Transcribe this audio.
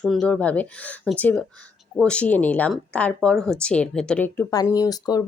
সুন্দরভাবে হচ্ছে কষিয়ে নিলাম। তারপর হচ্ছে এর ভেতরে একটু পানি ইউজ করব।